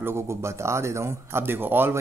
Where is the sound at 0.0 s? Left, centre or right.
Right.